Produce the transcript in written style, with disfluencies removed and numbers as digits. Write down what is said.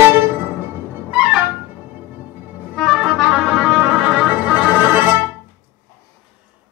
(no speech)